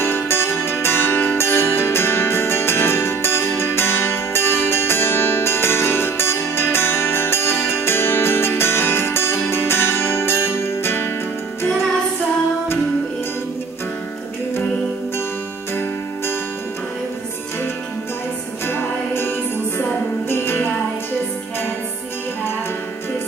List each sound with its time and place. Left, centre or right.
0.0 s music: left
18.7 s music: left